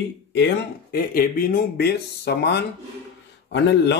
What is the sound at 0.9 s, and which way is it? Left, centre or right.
Speech, left.